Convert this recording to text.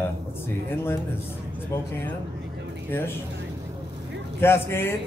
Let's see, inland is Spokane-ish. Cascade.